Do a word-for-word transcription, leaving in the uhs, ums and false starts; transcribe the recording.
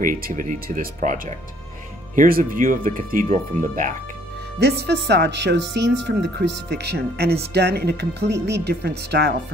Creativity to this project. Here's a view of the cathedral from the back. This facade shows scenes from the crucifixion and is done in a completely different style from